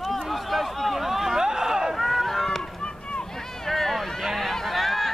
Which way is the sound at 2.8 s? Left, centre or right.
Left.